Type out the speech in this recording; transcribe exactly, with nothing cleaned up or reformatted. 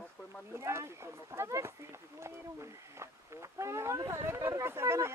Mira, ya se fueron. Bueno, vamos a ver el carro que salgan allá.